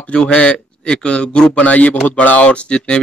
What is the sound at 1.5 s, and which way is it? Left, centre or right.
Speech, left.